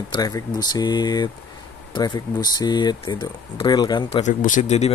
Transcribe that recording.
Traffic Bussid, traffic Bussid itu real kan, traffic Bussid. Jadi